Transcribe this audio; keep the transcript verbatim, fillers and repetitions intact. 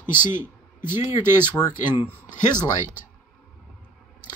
You see, view your day's work in His light.